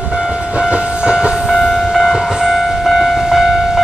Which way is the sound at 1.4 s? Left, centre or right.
Centre.